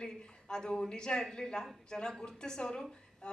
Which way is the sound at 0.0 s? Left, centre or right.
Centre.